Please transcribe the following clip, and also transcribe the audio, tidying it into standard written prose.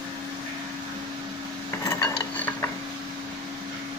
(no speech)